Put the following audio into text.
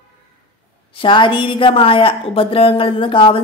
ശാരീരികമായ ഉപദ്രവങ്ങളിൽ നിന്ന് കാവൽ.